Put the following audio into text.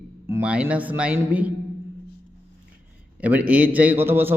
Minus 9b। এবার এ এর জায়গায় কত বসাবো?